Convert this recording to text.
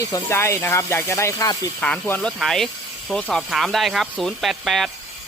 สนใจนะครับ อยากจะได้ค่าติดผานทวนรถไถ โทรสอบถามได้ครับ 088